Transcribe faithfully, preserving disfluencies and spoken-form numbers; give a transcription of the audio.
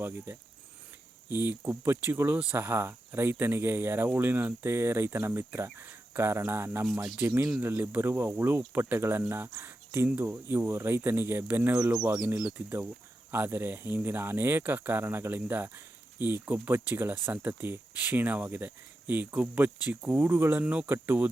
ಆಗಿದೆ. ಈ ಗುಬ್ಬಚ್ಚಿಗಳು ಸಹ ರೈತನಿಗೆ ಎರೆಹುಳಿನಂತೆಯೇ ರೈತನ ಮಿತ್ರ. ಕಾರಣ, ನಮ್ಮ ಜಮೀನಿನಲ್ಲಿ ಬರುವ ಹುಳು ಹುಪ್ಪಟೆಗಳನ್ನು ತಿಂದು ಇವು ರೈತನಿಗೆ ಬೆನ್ನೆಲುಬಾಗಿ ನಿಲ್ಲುತ್ತಿದ್ದವು. ಆದರೆ ಇಂದಿನ ಅನೇಕ ಕಾರಣಗಳಿಂದ ಈ ಗುಬ್ಬಚ್ಚಿಗಳ ಸಂತತಿ ಕ್ಷೀಣವಾಗಿದೆ. ಈ ಗುಬ್ಬಚ್ಚಿ ಗೂಡುಗಳನ್ನು ಕಟ್ಟುವುದು.